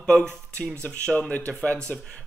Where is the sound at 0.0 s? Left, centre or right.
Centre.